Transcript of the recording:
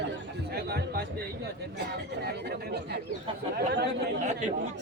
સાહેબ, 8 5 2 ગયો છે.